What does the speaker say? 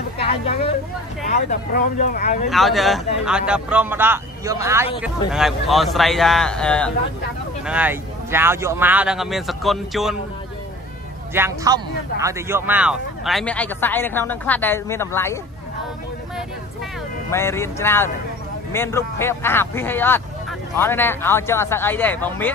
កាយអញ្ចឹងឲ្យតែព្រមយកមកឲ្យវិញ ឲ្យតែព្រមមកដកយកមកឲ្យហ្នឹងហើយបងស្រីថាហ្នឹងហើយចៅយកមកដល់ក៏មានសគុណជួនយ៉ាងធំឲ្យតែយកមកហើយមានឯកសារអីនៅក្នុងនឹងខ្លះដែលមានតម្លៃ មេរៀនច្រើន មេរៀនច្រើនមានរូបភាពអាភិសអីអត់អត់ទេណាឲ្យចឹងអត់សឹកអីទេបើមាន។